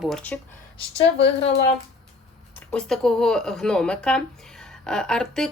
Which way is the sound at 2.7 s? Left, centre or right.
Centre.